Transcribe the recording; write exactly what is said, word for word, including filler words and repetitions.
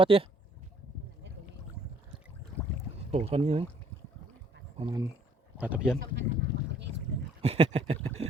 เจ๊ โอ้ตอนนี้นะ ประมาณปลาตะเพียน